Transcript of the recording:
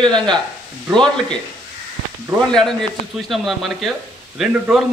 విధంగా డ్రోన్లు ఏడ నేర్చి చూసినాం, మనకి 2 డ్రోన్లు.